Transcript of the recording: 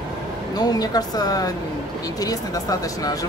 Ну, мне кажется, интересный достаточно.